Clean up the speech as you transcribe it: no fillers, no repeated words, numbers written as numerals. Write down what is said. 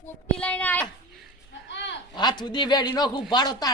પોપટી લઈને આયા. હાથ સુધી વેડી નો ઉભાડો.